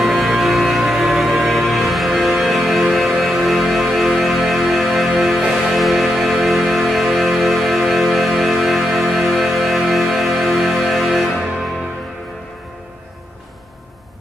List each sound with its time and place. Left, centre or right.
0.0 s music: centre